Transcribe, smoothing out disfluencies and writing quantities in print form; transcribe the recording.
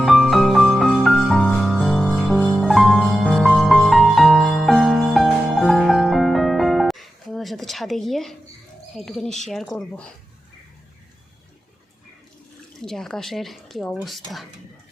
তোমাদের সাথে ছাদে গিয়ে একটুখানি শেয়ার করব যে আকাশের কি অবস্থা।